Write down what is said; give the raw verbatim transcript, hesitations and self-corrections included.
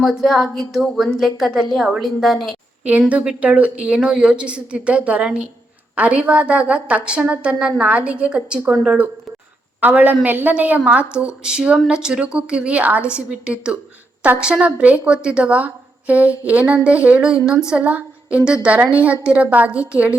ಮದ್ವೆ ಆಗಿದ್ದು ಒಂದ್ ಲೆಕ್ಕದಲ್ಲಿ ಅವಳಿಂದಾನೆ ಎಂದುಬಿಟ್ಟಳು ಏನೋ ಯೋಚಿಸುತ್ತಿದ್ದ ಧರಣಿ. ಅರಿವಾದಾಗ ತಕ್ಷಣ ತನ್ನ ನಾಲಿಗೆ ಕಚ್ಚಿಕೊಂಡಳು. ಅವಳ ಮೆಲ್ಲನೆಯ ಮಾತು ಶಿವಂನ ಚುರುಕು ಕಿವಿ ಆಲಿಸಿಬಿಟ್ಟಿತ್ತು. ತಕ್ಷಣ ಬ್ರೇಕ್ ಒತ್ತಿದವ, ಹೇ ಏನಂದೆ ಹೇಳು ಇನ್ನೊಂದ್ಸಲ ಎಂದು ಧರಣಿ ಹತ್ತಿರ ಬಾಗಿ ಕೇಳಿದ.